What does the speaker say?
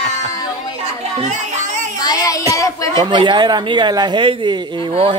Vaya, y ya después como ya era amiga de la Heidi y vos.